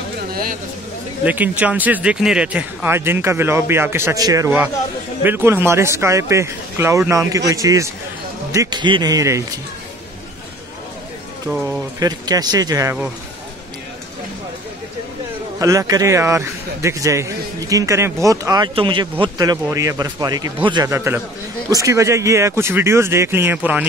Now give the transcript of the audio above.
लेकिन चांसेस दिख नहीं रहे थे। आज दिन का व्लॉग भी आपके साथ शेयर हुआ, बिल्कुल हमारे स्काई पे क्लाउड नाम की कोई चीज़ दिख ही नहीं रही थी। तो फिर कैसे जो है वो अल्लाह करे यार दिख जाए। यकीन करें बहुत आज तो मुझे बहुत तलब हो रही है बर्फ़बारी की, बहुत ज़्यादा तलब। उसकी वजह ये है कुछ वीडियोस देख ली हैं पुरानी।